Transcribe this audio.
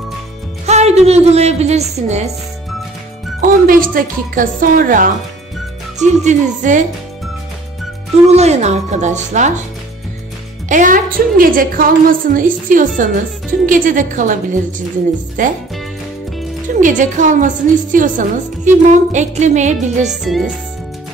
Her gün uygulayabilirsiniz. 15 dakika sonra cildinizi durulayın arkadaşlar. Eğer tüm gece kalmasını istiyorsanız, tüm gece de kalabilir cildinizde. Tüm gece kalmasını istiyorsanız limon eklemeyebilirsiniz.